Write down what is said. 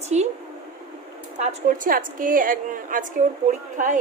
কাজ করছি। আজকে ওর পরীক্ষা।